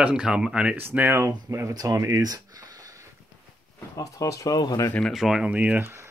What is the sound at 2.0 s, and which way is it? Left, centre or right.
Speech, right.